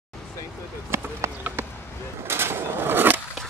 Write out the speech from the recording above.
Same clip as living.